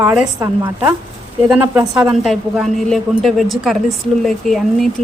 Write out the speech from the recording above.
వాడేస్తాను అనమాట. ఏదైనా ప్రసాదం టైపు కానీ లేకుంటే వెజ్ కర్రీస్లకి అన్నిటి.